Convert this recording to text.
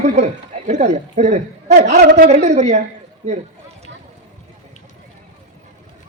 போடு, எடுக்காதீங்க. எடு, எடு. ஏய், யாரோ ஒருத்தவங்க ரெண்டு பேரும் போறீங்க. நீ எடு.